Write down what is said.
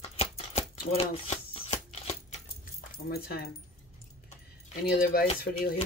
What else? One more time. Any other advice for Leo here?